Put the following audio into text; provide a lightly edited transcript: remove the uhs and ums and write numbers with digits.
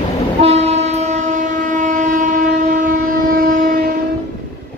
(no speech)